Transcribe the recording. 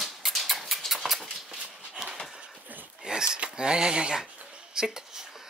Yes. Yeah. Sit.